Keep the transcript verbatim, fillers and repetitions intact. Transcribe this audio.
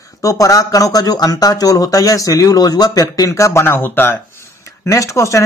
तो पराग कणों का जो अंतःचोल होता है यह सेल्यूलोज व पेक्टिन का बना होता है। Next question.